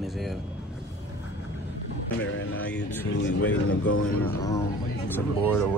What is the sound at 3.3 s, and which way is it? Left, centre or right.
Speech, left.